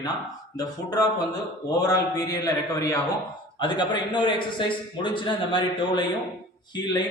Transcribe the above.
இந்த food drop வந்து overall பீரியட்ல ரெக்கவரி ஆகும். அதுக்கப்புறம் இன்னொரு எக்ஸசைஸ் முடிஞ்சுன்னா இந்த மாதிரி டோலையும் ஹீல்லையும்.